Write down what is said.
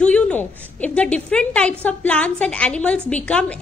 Do you know if the different types of plants and animals become